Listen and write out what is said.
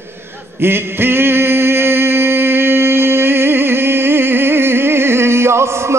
I ti jasna.